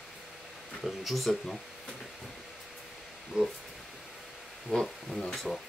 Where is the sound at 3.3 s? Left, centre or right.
Centre.